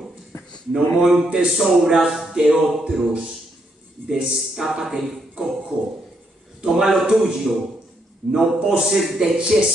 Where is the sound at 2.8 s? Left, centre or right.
Right.